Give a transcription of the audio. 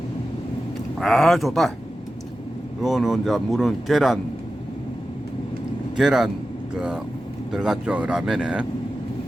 아, 좋다. 요거는 이제 물은 계란 그 들어갔죠, 라면에.